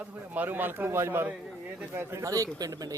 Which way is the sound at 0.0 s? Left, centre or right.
Right.